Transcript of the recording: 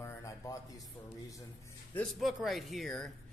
I bought these for a reason. This book right here.